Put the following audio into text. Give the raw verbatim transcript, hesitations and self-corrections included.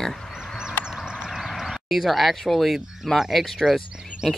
These are actually my extras in